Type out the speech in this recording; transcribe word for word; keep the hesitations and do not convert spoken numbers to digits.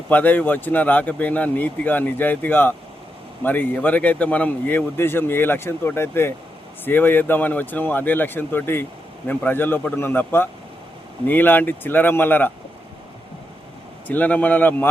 పదవి వచ్చినా రాకపోయినా నీతిగా, నిజాయితీగా, మరి ఎవరికైతే మనం ఏ ఉద్దేశం, ఏ లక్ష్యంతో అయితే సేవ చేద్దామని వచ్చినామో అదే లక్ష్యంతో మేము ప్రజల్లో పడి ఉన్నాం తప్ప నీలాంటి చిల్లర మల్లర చిల్లర మల్లర.